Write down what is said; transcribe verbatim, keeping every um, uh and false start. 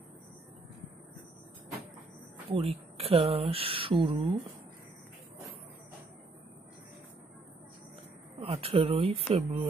পরীক্ষা শুরু আঠেরোই ফেব্রুয়ারি।